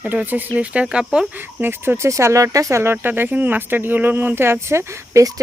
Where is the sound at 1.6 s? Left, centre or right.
Right.